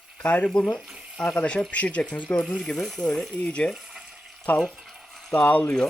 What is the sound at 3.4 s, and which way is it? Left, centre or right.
Speech, left.